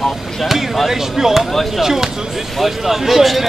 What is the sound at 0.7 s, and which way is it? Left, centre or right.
Speech, centre.